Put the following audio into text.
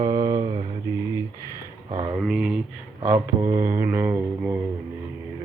আমি আপন মনে।